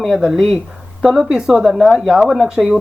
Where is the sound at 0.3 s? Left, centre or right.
Centre.